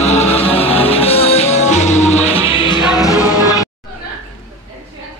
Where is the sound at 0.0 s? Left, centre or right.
Centre.